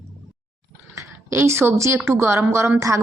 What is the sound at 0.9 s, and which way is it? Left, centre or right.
A woman's voice, right.